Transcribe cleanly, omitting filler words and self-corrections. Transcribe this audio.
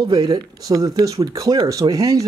Elevate it so that this would clear. So he hangs